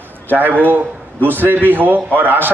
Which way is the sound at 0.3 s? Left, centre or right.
Right.